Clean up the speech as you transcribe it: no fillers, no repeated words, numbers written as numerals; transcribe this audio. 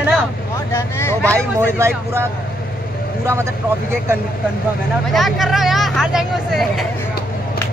ना। तो भाई मोहित भाई पूरा पूरा मतलब ट्रॉफी के कंफर्म है ना। मजाक कर रहा हूँ यार, हार जाएंगे उससे।